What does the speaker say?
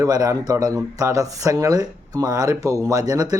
വരാൻ തുടങ്ങും. തടസ്സങ്ങൾ മാറിപ്പോകും. വചനത്തിൽ.